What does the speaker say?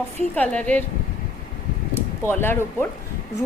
Coffee কালারের পলার ওপর।